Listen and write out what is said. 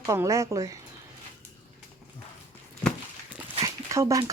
กล่องแรกเลย เข้าบ้าน